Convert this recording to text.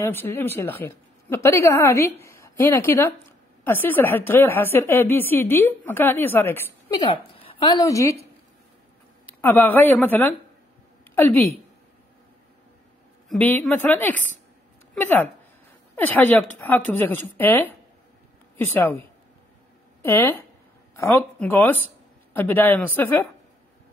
امشي للاخير. بالطريقة هذه هنا كده السلسلة حتتغير، حتصير A B C D، مكان E صار X. مثال، أنا لو جيت ابى أغير مثلا ال B بمثلا X مثال، إيش حاجي اكتب؟ حاكتب زي كده، شوف، A يساوي A، أحط قوس، البداية من صفر.